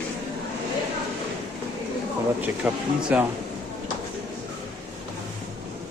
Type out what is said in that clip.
Zobaczcie, kaplica.